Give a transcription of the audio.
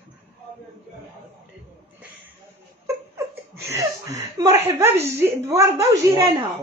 مرحبا بورده وجيرانها.